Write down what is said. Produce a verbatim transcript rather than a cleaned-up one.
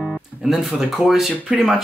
And then for the chorus, you're pretty much